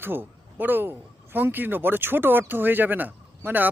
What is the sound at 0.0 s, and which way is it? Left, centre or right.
A man's voice, right.